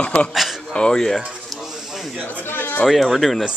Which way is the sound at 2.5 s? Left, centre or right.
Left.